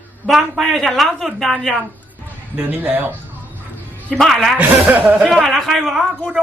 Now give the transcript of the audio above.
บางไปกับฉันล่าสุดนานยัง เดือนที่แล้ว ชิบหายแล้ว ชิบหายแล้วใครวะกูโด